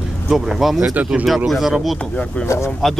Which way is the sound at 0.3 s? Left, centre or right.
Centre.